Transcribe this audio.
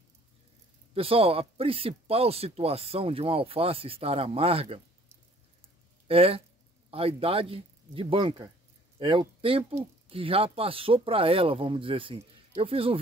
Pessoal, a principal situação de uma alface estar amarga é a idade de banca. É o tempo que já passou para ela, vamos dizer assim. Eu fiz um